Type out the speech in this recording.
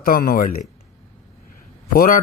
ఉన్నవాళ్ళే. పోరాటం.